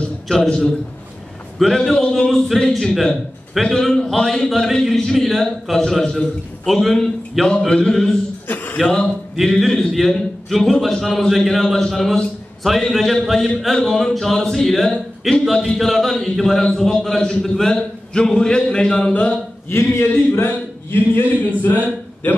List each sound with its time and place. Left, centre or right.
0.3 s a man's voice: centre
2.2 s a man's voice: centre
4.5 s a man's voice: centre
8.5 s a sound: left
8.8 s a man's voice: centre
9.9 s a man's voice: centre
14.9 s a man's voice: centre
15.4 s a man's voice: centre; by 19.3 s left
19.7 s a man's voice: left